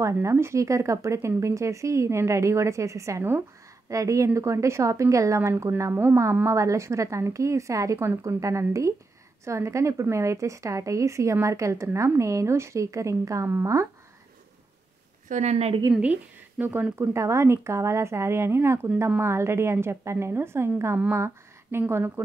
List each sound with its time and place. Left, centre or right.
0.0 s speech: right
15.9 s speech: right
17.0 s a woman's voice: right